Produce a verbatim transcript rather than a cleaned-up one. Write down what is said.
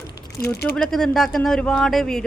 യൂട്യൂബിലൊക്കെ ഇത് ഉണ്ടാക്കുന്ന ഒരുപാട് വീഡിയോ.